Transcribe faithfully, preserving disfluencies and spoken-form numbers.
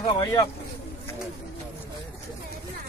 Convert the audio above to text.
भाई आप।